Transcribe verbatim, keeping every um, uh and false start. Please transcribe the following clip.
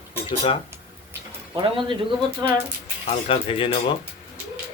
কিছুটা কড়ার মধ্যে ঢুকে পড়তে পারে। হালকা ভেজে নেব।